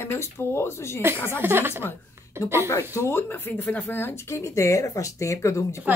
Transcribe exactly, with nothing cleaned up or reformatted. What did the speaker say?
É meu esposo, gente, casadíssima. No papel e tudo, meu filho. Foi na frente de quem me dera, faz tempo que eu durmo de